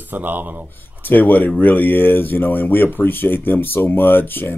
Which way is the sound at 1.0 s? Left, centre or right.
Left.